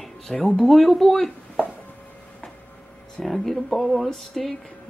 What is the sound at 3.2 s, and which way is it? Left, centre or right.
Speech, centre.